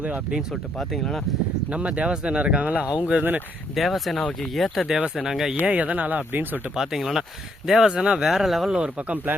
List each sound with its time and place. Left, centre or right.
0.5 s speech: centre
1.7 s speech: right
3.8 s speech: centre
5.6 s speech: right
6.7 s speech: centre
7.9 s speech: centre
8.7 s speech: right